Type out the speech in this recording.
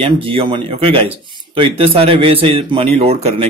Jio Money. Okay guys, तो इतने सारे वे से मनी लोड करने।